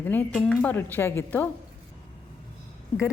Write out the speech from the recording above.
ತುಂಬ ರುಚಿಯಾಗಿತ್ತು. ಗರಿ.